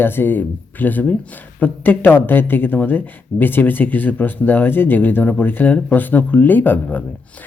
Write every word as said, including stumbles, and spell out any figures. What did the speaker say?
আছে ফিলোসফি, প্রত্যেকটা অধ্যায় থেকে তোমাদের বেছে বেছে কিছু প্রশ্ন দেওয়া হয়েছে, যেগুলি তোমরা পরীক্ষা প্রশ্ন খুললেই পাবে পাবে।